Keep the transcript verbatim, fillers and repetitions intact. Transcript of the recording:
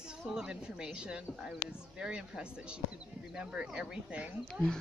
Full of information. I was very impressed that she could remember everything.